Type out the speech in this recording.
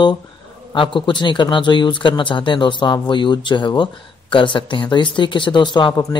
आपको कुछ नहीं करना, जो यूज करना चाहते हैं दोस्तों आप वो यूज जो है वो कर सकते हैं। तो इस तरीके से दोस्तों आप अपने